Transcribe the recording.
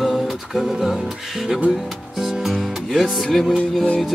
Как дальше быть, если мы не найдем.